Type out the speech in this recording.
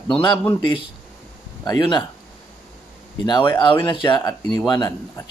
Nung nabuntis, ayun na. Inaway-away na siya at iniwanan. At